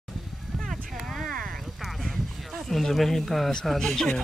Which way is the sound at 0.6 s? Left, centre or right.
Centre.